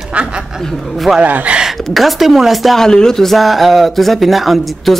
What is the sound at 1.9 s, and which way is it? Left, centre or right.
Speech, centre.